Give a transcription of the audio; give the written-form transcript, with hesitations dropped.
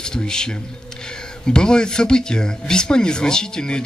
Бывают события весьма незначительные.